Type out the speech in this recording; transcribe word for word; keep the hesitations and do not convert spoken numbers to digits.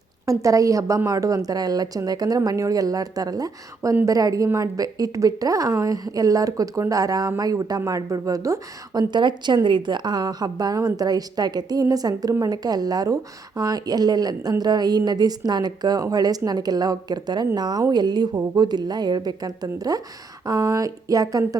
ಒಂಥರ ಈ ಹಬ್ಬ ಮಾಡೋದು ಒಂಥರ ಎಲ್ಲ ಚಂದ. ಯಾಕಂದ್ರೆ ಮನೆಯೊಳಗೆ ಎಲ್ಲ ಇರ್ತಾರಲ್ಲ, ಒಂದು ಬರೀ ಅಡ್ಗೆ ಮಾಡಿ ಇಟ್ಬಿಟ್ರೆ ಎಲ್ಲರೂ ಕೂತ್ಕೊಂಡು ಆರಾಮಾಗಿ ಊಟ ಮಾಡಿಬಿಡ್ಬೋದು. ಒಂಥರ ಚಂದ ರೀ ಇದು ಆ ಹಬ್ಬನ ಒಂಥರ ಇಷ್ಟ ಆಕೈತಿ. ಇನ್ನು ಸಂಕ್ರಮಣಕ್ಕೆ ಎಲ್ಲರೂ ಎಲ್ಲೆಲ್ಲ ಅಂದ್ರೆ ಈ ನದಿ ಸ್ನಾನಕ್ಕೆ, ಹೊಳೆ ಸ್ನಾನಕ್ಕೆಲ್ಲ ಹೋಗ್ತಿರ್ತಾರೆ. ನಾವು ಎಲ್ಲಿ ಹೋಗೋದಿಲ್ಲ ಹೇಳ್ಬೇಕಂತಂದ್ರೆ, ಯಾಕಂತ.